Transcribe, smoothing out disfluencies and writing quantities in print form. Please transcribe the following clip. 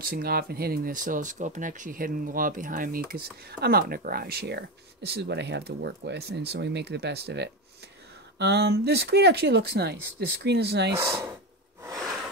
Off and hitting the oscilloscope and actually hitting the wall behind me because I'm out in the garage here. This is what I have to work with, and so we make the best of it. The screen actually looks nice. The screen is nice.